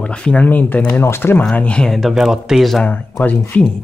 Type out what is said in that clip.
Ora finalmente nelle nostre mani, è davvero attesa quasi infinita.